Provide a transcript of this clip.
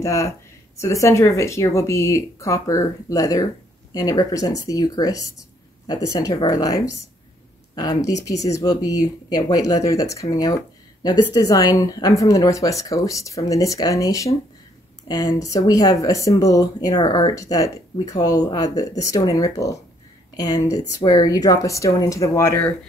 So the center of it here will be copper leather, and it represents the Eucharist at the center of our lives. These pieces will be white leather that's coming out. Now this design, I'm from the Northwest Coast, from the Nisga'a Nation, and so we have a symbol in our art that we call the stone and ripple. And it's where you drop a stone into the water.